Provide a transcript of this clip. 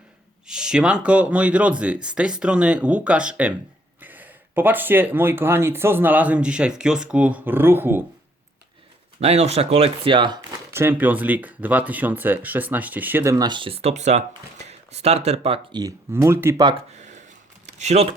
Siemanko, moi drodzy, z tej strony Łukasz M. Popatrzcie, moi kochani, co znalazłem dzisiaj w kiosku Ruchu. Najnowsza kolekcja Champions League 2016-17 z Toppsa, Starter Pack i Multipack. W środku